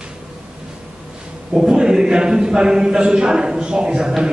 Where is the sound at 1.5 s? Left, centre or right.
Centre.